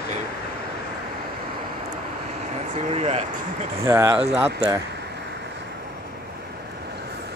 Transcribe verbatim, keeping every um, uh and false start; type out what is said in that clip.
Can't see where you're at. Yeah, it was out there.